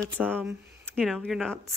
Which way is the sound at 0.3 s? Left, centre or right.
Centre.